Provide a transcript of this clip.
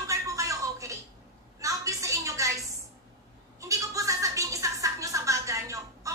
Lugar po kayo, okay. Now, sa inyo guys. Hindi ko po sasabihin isaksak nyo sa baga nyo.